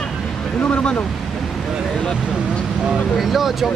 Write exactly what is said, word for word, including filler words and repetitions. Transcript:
Un número, mano. El ocho. El ocho.